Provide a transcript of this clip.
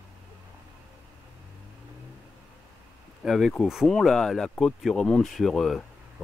Avec au fond la côte qui remonte sur